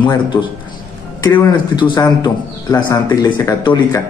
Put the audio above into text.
Muertos. Creo en el Espíritu Santo, la Santa Iglesia Católica.